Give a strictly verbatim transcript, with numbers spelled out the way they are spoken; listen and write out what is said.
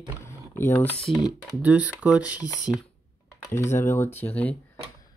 Il y a aussi deux scotch ici. Je les avais retirés.